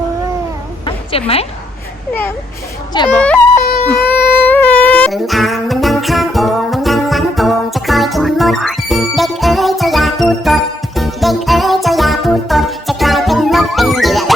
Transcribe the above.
เจ็บไหม เจ็บบ่ อึ่งอ่างมันนั่งข้างโอ่งมันนั่งหลังโอ่งจะคอยกินมด เด็กเอ๋ยเจ้าอย่าพูดปด เด็กเอ๋ยเจ้าอย่าพูดปด จะกลายเป็นมดเป็นเหยื่อ